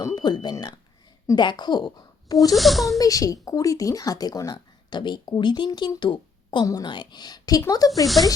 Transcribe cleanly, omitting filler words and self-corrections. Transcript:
ভুলবেন না। দেখো, পুজো তো কম বেশি 20 দিন হাতে গোনা, তবে এই 20 দিন কিন্তু কমও নয়। ঠিকমতো প্রিপারেশন।